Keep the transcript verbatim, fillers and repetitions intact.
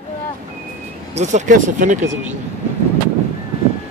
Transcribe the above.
זה צריך כסף, אין לי כסף בשביל זה.